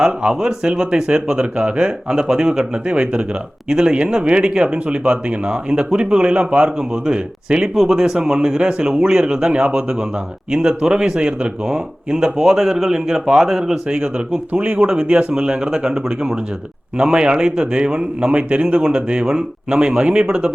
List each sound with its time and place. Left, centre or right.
0.0 s speech: centre
14.5 s speech: right